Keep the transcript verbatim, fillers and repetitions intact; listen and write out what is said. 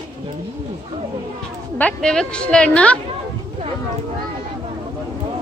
Bak deve kuşlarına.